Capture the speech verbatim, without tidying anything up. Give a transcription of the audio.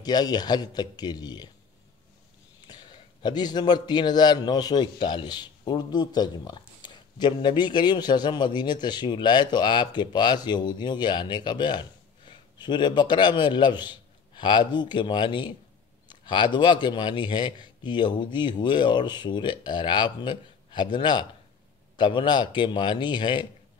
किया कि हज तक के लिए। हदीस नंबर तीन हज़ार नौ सौ इकतालीस, उर्दू तर्जुमा। जब नबी करीम सल्लल्लाहु अलैहि वसल्लम मदीने तशरीफ़ लाए तो आपके पास यहूदियों के आने का बयान। सूरह बकरा में लफ्ज़ हादू के मानी हादवा के मानी है कि यहूदी हुए और सूरह अराफ में हदना तबना के मानी है।